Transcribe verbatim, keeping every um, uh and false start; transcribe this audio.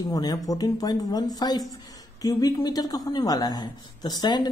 होने है fourteen point one five cubic metre का होने वाला है। तो सैंड।